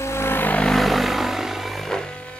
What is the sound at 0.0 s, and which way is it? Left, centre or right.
Vehicle, left.